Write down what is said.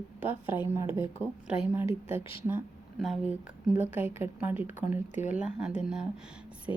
ಸ್ವಲ್ಪ ಫ್ರೈ ಮಾಡಬೇಕು. ಫ್ರೈ ಮಾಡಿದ ತಕ್ಷಣ ನಾವು ಕುಂಬಳಕಾಯಿ ಕಟ್ ಮಾಡಿ ಇಟ್ಕೊಂಡಿರ್ತೀವಲ್ಲ, ಅದನ್ನು.